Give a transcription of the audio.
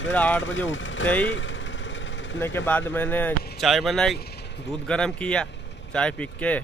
फिर 8 बजे उठते ही, उठने के बाद मैंने चाय बनाई, दूध गर्म किया, चाय पी के।